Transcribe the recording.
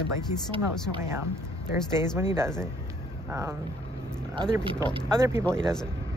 Like, he still knows who I am. There's days when he doesn't. Other people he doesn't.